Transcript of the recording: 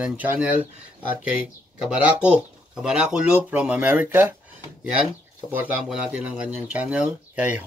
Channel at kay Kabarako Lo from America. Yan, supportahan po natin ang kanyang channel. Kay